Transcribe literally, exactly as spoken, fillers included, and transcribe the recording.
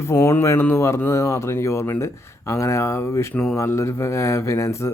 Phone വേണമെന്ന് പറഞ്ഞത് മാത്രം എനിക്ക് ഓർമ്മയുണ്ട്. അങ്ങനെ ആ വിഷ്ണു നല്ലൊരു ഫിനാൻസ്.